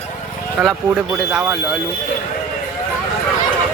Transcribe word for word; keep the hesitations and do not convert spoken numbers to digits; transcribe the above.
चला, पुढे पुढे जावा हळू.